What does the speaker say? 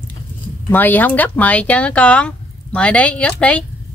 Mời gì không gấp mời cho nó con. Mời đi, gấp đi.